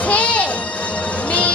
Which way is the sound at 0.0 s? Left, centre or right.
Left.